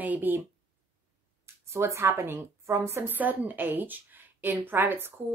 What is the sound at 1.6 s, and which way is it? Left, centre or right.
A woman's voice, right.